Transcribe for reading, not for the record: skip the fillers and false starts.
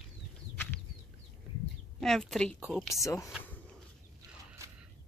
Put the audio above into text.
I have 3 coops, so.